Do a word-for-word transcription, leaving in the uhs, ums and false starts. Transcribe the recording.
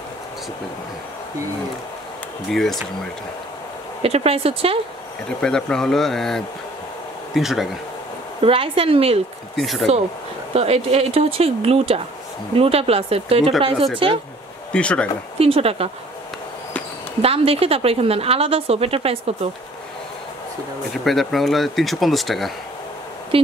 BOS এর এটা। এটা প্রাইস হচ্ছে, এটা প্রাইস আপনার হলো তিনশো টাকা। Rice and milk তিনশো টাকা। সোপ। তো এটা এটা হচ্ছে গ্লুটা, গ্লুটা প্লাসের। তো এটা প্রাইস হচ্ছে তিনশো টাকা। তিনশো টাকা। দাম দেখে তারপর এখানে দেন। আলাদা সোপ, এটা প্রাইস কত? এটা প্রাইস আপনার হলো তিনশো পঞ্চাশ টাকা।